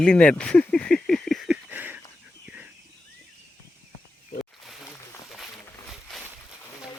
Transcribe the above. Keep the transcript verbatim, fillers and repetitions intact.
Net.